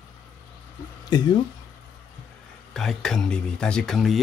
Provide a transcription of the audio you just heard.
哎呦，共伊囥入去，但是囥入去。